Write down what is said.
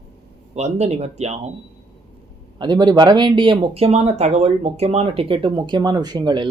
வந்து நிவர்த்தி ஆகும். அதே மாதிரி வரவேண்டிய முக்கியமான தகவல், முக்கியமான டிக்கெட்டு, முக்கியமான விஷயங்கள்.